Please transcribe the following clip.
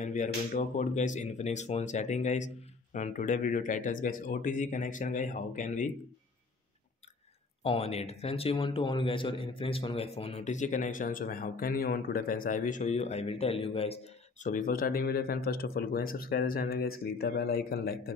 And we are going to upload guys Infinix phone setting guys. On today video titles guys, OTG connection guys, how can we on it? Friends, you want to on guys your Infinix phone guys phone OTG connection, so how can you on today friends? I will show you, I will tell you guys. So before starting video friends, first of all go and subscribe the channel guys, click the bell icon, like the